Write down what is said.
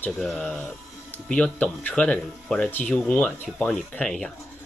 这个比较懂车的人或者机修工啊，去帮你看一下。